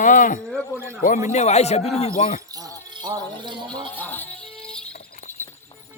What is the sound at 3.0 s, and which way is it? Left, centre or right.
Music, right.